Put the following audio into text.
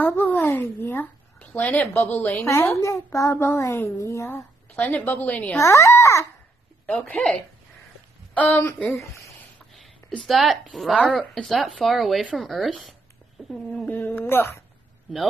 Bubbleania. Planet Bubbleania? Planet Bubbleania. Planet Bubbleania. Ah! Okay. Is that far away from Earth? No. No?